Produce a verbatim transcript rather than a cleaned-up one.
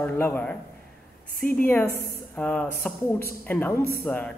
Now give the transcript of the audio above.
Lover. C B S uh, supports announcer.